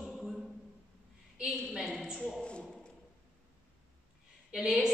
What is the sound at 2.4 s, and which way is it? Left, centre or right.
Speech, centre.